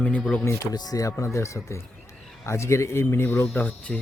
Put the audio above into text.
Mini blog নিয়ে চলে এসেছি আপনাদের সাথে। আজকের এই মিনি ব্লগটা হচ্ছে।